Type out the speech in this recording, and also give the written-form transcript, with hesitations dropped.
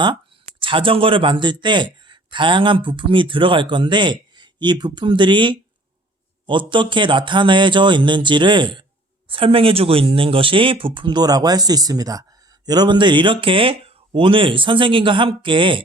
자전거를 만들 때 다양한 부품이 들어갈 건데 이 부품들이 어떻게 나타내져 있는지를 설명해주고 있는 것이 부품도라고 할 수 있습니다. 여러분들 이렇게 오늘 선생님과 함께